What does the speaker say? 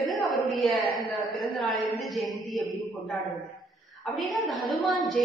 அவருடைய அந்த பிறந்த நாளை வந்து ஜெயந்தி அப்படின்னு கொண்டாடுவது. அப்படின்னா அந்த ஹனுமான்.